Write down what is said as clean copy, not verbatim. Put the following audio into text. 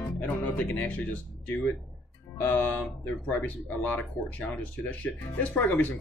I don't know if they can actually just do it. There would probably be a lot of court challenges to that shit. There's probably gonna be some